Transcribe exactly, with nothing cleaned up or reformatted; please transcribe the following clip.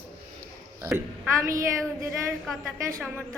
আমি এ হুজুরের কথাকে সমর্থন।